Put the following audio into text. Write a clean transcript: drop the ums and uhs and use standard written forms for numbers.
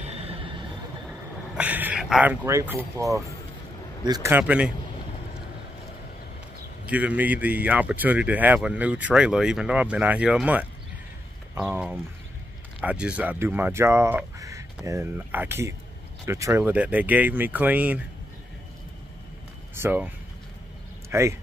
I'm grateful for this company giving me the opportunity to have a new trailer, even though I've been out here a month. I do my job and I keep the trailer that they gave me clean. So, hey.